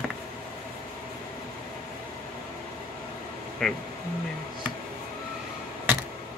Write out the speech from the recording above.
Oh, miss.